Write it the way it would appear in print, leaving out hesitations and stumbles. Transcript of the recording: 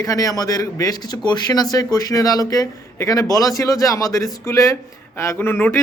এখানে আমাদের বেশ কিছু কোশ্চেন আছে। কোশ্চেনের আলোকে এখানে বলা ছিল যে আমাদের স্কুলে কোনো নোটিশ।